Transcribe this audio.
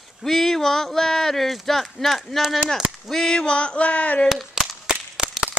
We want letters done. No, no, no, no. We want letters.